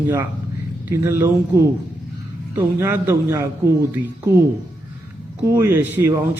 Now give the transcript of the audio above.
ညဒီနှလုံး9 3 3 9ဒီ9 9ရဲ့ရှေ့ပေါင်း။